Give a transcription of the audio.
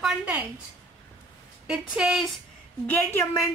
Contents. It says, get your